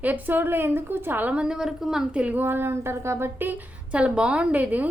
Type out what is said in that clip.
ఎపిసోడ్లో ఎందుకు చాలామంది వరకు మన తెలుగు వాళ్ళు ఉంటారు కాబట్టి చాలా బాగుండేది.